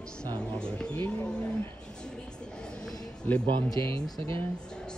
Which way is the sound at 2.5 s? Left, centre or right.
Centre.